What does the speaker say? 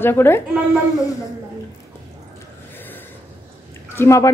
মজা করে। কিমা।